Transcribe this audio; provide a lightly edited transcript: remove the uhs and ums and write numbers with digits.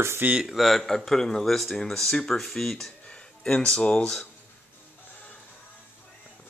Feet that I put in the listing, the Superfeet insoles.